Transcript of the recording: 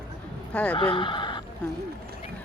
พาไปเบิ่ง